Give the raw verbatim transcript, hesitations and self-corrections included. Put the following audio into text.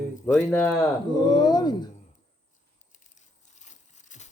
Govinda. Govinda.